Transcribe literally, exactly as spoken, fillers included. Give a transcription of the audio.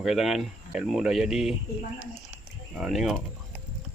Pakai tangan, ilmu dah jadi. Ha, tengok.